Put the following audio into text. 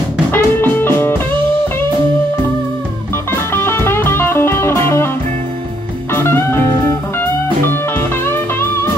(no speech)